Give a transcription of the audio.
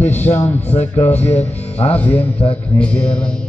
Tysiące kobiet, a wiem tak niewiele.